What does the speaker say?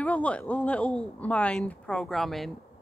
Do a little mind programming.